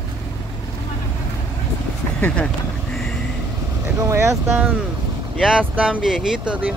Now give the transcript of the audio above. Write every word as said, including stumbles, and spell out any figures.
Es como ya están, ya están viejitos, dijo.